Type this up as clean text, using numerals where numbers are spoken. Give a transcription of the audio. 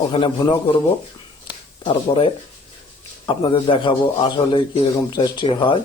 ওখানে ভুনা করব, তারপরে আপনাদের দেখাবো আসলে কীরকম টেস্টি হয়।